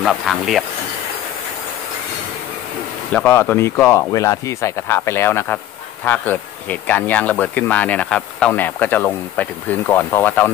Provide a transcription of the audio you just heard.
ำหรับทางเรียบ แล้วก็ตัวนี้ก็เวลาที่ใส่กระทะไปแล้วนะครับ ถ้าเกิดเหตุการณ์ยางระเบิดขึ้นมาเนี่ยนะครับ เต้าแหนบก็จะลงไปถึงพื้นก่อนเพราะว่าเต้า